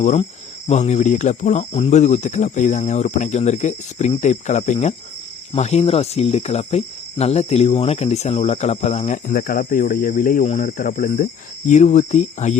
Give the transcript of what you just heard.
வரும். வாங்க வீடியோக்குள்ள போகலாம். 9 கொத்து கலப்பை தாங்க விற்பனைக்கு வந்திருக்கு. Spring type கலப்பைங்க. மகேந்திரா சீல்டு கலப்பை, நல்ல தெளிவான கண்டிஷனில் உள்ள கலப்பை தாங்க. இந்த கலப்பையுடைய விலை ஓனர் தரப்புலேருந்து 25